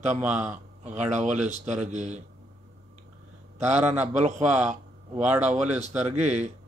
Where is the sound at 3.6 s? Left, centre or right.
Right.